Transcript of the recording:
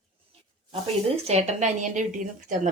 അപ്പോൾ ഇത് ചേട്ടന്റെ അനിയന്റെ വീട്ടിൽ നിന്ന് ചെന്ന.